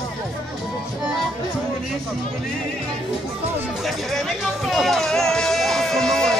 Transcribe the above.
Souvenir, souvenir, sacré mes copains.